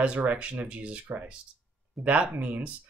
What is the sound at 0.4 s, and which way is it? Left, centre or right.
Speech, right.